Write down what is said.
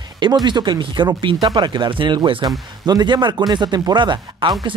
Hemos visto que el mexicano pinta para quedarse en el West Ham, donde ya marcó en esta temporada, aunque se